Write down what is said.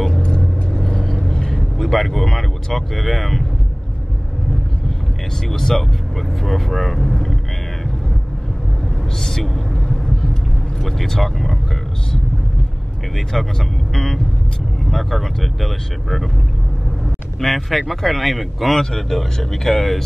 We about to go, I'm about to go talk to them and see what's up for real, and see what they talking about. Because if they talking something, my car going to the dealership, bro. Matter of fact, my car not even going to the dealership because